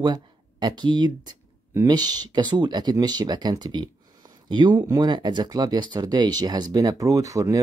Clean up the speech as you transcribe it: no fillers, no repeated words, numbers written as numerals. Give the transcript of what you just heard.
أكيد مش كسول، أكيد مش، يبقى can't be. You Mona at the club yesterday. She has been abroad for.